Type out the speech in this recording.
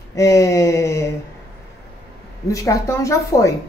Nos cartões já foi.